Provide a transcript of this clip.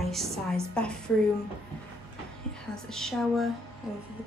Nice size bathroom. It has a shower over the